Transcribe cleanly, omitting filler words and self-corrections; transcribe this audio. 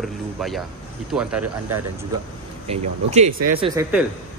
Perlu bayar. Itu antara anda dan juga Aeon. Okey, saya rasa settle.